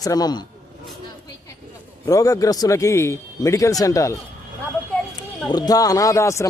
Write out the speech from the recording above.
ఆశ్రమం, రోగగ్రస్తులకి medical centre, వృద్ధ అనాథాశ్రమం.